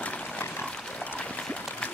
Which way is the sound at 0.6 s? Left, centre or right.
Centre.